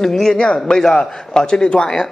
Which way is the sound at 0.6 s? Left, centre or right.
Centre.